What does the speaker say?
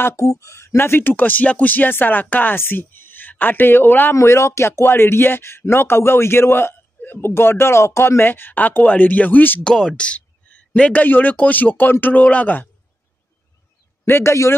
Waku na bituko ciaku cia sarakasi, atĩ ũramwĩra oke akwarĩrie no kauga ũigĩrwo ngondoro ũkome akwarĩrie. Which God? Nĩ Ngai ũrĩkũ ũcio controlaga? Nĩ Ngai ũrĩkũ?